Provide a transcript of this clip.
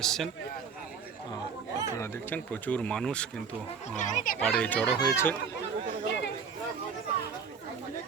এসছেন। আপনারা দেখছেন প্রচুর মানুষ কিন্তু পাড়ে জড়ো হয়েছে।